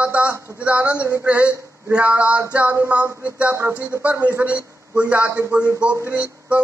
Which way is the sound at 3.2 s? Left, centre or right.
Right.